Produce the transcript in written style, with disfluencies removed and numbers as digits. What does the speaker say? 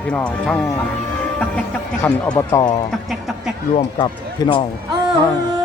พี่น้องทั้ง ท่านอบต ร่วมกับพี่น้องทาง